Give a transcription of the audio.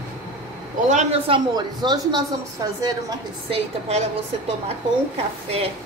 Olá, meus amores! Hoje nós vamos fazer uma receita para você tomar com o café.